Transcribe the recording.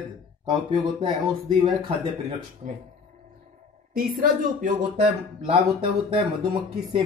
का उपयोग होता है औषधि व खाद्य परिरक्षक में। तीसरा जो उपयोग होता है, लाभ होता है, वो होता है मधुमक्खी से।